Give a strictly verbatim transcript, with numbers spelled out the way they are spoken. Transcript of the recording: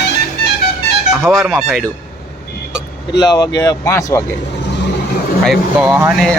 સવારમાં ફાડ્યું. કેટલા વાગે? પાંચ વાગે. આ એક તો વાહને.